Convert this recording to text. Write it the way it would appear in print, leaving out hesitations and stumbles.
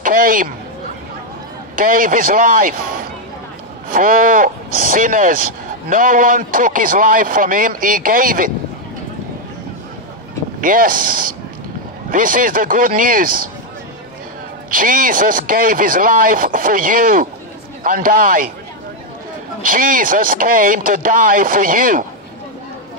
Came, gave his life for sinners. No one took his life from him, he gave it. Yes, this is the good news. Jesus gave his life for you and I. Jesus came to die for you.